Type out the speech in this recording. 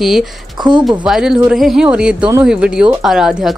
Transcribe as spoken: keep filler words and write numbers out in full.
खूब वायरल हो रहे हैं और ये दोनों ही वीडियो आराध्या।